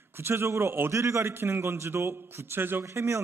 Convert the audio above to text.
구체적으로 어디를 가리키는 건지도 구체적 해명.